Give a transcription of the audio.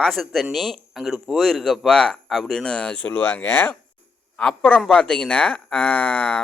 வாசத்தண்ணி அங்கிட்டு போயிருக்கப்பா அப்படின்னு சொல்லுவாங்க. அப்புறம் பார்த்தீங்கன்னா.